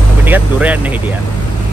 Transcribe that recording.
අපි ටිකක් දුර යන්න හිටියා.